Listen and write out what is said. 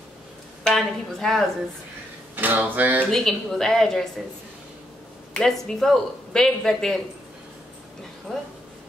Finding people's houses. You know what I'm saying? Leaking people's addresses. That's before, baby back then. What?